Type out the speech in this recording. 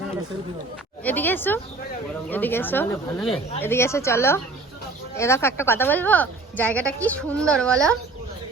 এদিকে এসো, এদিকে এসো, এদিকে এসো, চলো। এ দেখো, একটা কথা বলবো, জায়গাটা কি সুন্দর বলো।